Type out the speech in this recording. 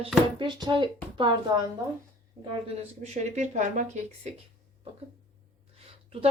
Şöyle bir çay bardağından gördüğünüz gibi şöyle bir parmak eksik. Bakın. Dudak.